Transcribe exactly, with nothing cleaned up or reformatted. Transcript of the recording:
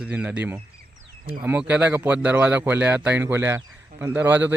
નદીમાં. અમુક કહેતા કે પાંચ દરવાજા ખોલ્યા, ત્રણ ખોલ્યા, પણ દરવાજો તો.